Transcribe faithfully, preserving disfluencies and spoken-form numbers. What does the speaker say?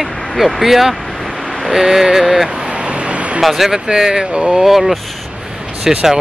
Η οποία ε, μαζεύεται όλος σε εισαγωγικά.